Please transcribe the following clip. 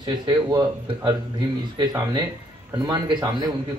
से वह भीम इसके सामने, हनुमान के सामने उनकी।